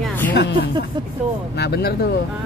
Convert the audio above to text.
Itu. Nah, bener tuh.